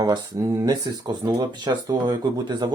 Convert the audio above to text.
У вас не соскользнула під час того, як ви будете заводити.